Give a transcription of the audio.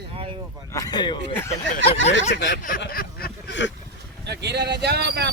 ઘેરા.